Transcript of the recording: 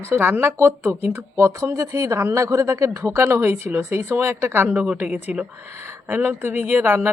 রান্না করতো, কিন্তু প্রথম যে সেই রান্নাঘরে তাকে ঢোকানো হয়েছিল সেই সময় একটা কাণ্ড ঘটে গেছিলো। আমি বললাম তুমি গিয়ে রান্না।